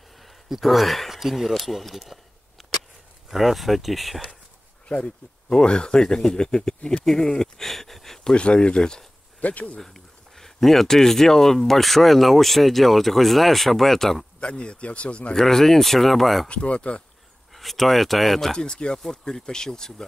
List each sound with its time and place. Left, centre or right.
0.2 s a sound: centre
1.1 s speech: centre
4.8 s speech: left
7.6 s a sound: centre
8.2 s speech: left
9.4 s speech: left
9.8 s speech: centre
14.4 s speech: left
15.3 s speech: centre
16.4 s speech: left
17.5 s speech: centre
18.6 s speech: left